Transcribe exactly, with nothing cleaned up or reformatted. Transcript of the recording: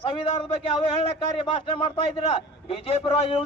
ಸಂವಿಧಾನದ ಬಗ್ಗೆ ಅವಹೇಳನಕಾರಿ ಭಾಷಣ ಮಾಡ್ತಾ ಇದ್ದೀರಾ. ಬಿಜೆಪಿ.